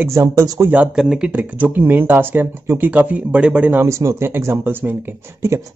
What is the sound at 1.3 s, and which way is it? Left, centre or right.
Speech, right.